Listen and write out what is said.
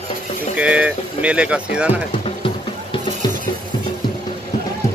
क्योंकि मेले का सीज़न है।